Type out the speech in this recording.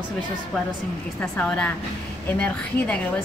Sobre esos cuadros en que estás ahora emergida en el buen